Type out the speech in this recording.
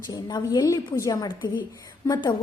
ನಾವು ಎಲ್ಲಿ ಪೂಜೆ ಮಾಡ್ತೀವಿ ಮತ್ತು.